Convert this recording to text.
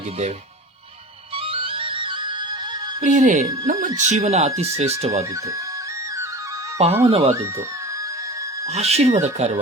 ಪ್ರಿಯರೇ, ನಮ್ಮ ಜೀವನ ಅತಿ ಶ್ರೇಷ್ಠವಾದದ್ದು, ಪಾವನವಾದದ್ದು, ಆಶೀರ್ವಾದಕರವಾದದ್ದು.